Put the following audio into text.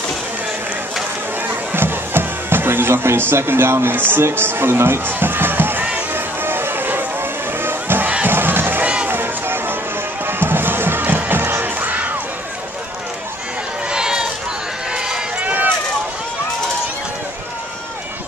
Brings up a second down and 6 for the Knights.